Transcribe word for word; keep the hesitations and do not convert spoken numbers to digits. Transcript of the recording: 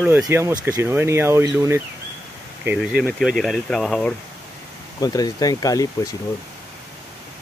Lo decíamos que si no venía hoy lunes, que difícilmente iba a llegar el trabajador contratista en Cali, pues si no.